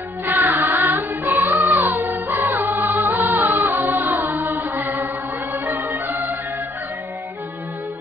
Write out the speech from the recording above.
张东坡。